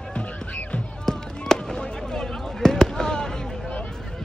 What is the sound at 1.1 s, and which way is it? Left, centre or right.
Fireworks, centre.